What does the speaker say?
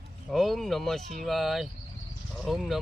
ઓમ નમઃ શિવાય, ઓમ નમઃ.